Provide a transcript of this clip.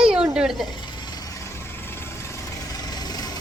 View ഉണ്ട് ഇവിടുന്ന്.